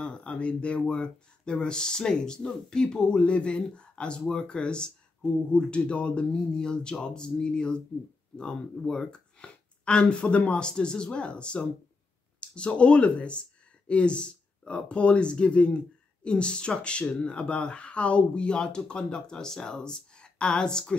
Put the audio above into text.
I mean, there were slaves, no, people who live in as workers who did all the menial jobs, menial work, and for the masters as well. So all of this is, Paul is giving instruction about how we are to conduct ourselves as